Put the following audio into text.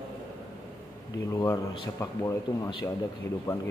Di luar sepak bola itu masih ada kehidupan.